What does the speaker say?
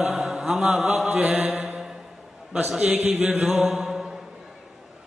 हमा वक्त जो है बस एक ही विर्द हो।